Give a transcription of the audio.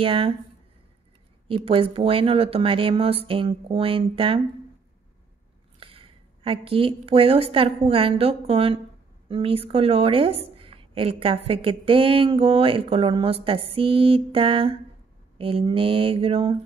Y pues bueno, lo tomaremos en cuenta. Aquí puedo estar jugando con mis colores, el café que tengo, el color mostacita, el negro.